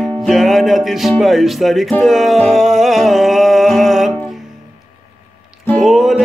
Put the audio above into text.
για να τις πάει στα ανοιχτά.